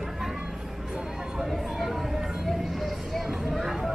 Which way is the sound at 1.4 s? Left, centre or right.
Centre.